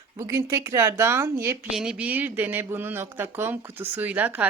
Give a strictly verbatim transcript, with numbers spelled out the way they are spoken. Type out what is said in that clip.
Bugün tekrardan yepyeni bir denebunu nokta com kutusuyla.